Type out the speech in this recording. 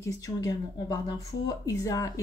Questions également en barre d'infos. Isa.